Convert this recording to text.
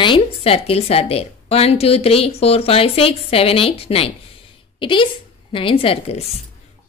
9 circles are there. 1, 2, 3, 4, 5, 6, 7, 8, 9. It is 9 circles.